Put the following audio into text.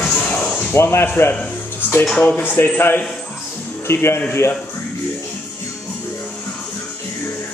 One last rep. Just stay focused, stay tight. Keep your energy up.